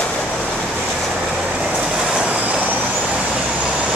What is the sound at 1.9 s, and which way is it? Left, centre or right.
Train, centre.